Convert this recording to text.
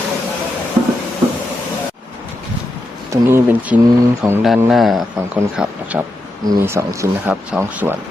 ตัวนี้เป็นชิ้นของด้านหน้าฝั่งคนขับนะครับ มี2ชิ้นนะครับ2ส่วน